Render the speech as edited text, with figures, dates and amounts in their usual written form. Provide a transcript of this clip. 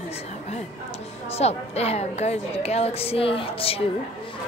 Alright. So, they have Guardians of the Galaxy 2.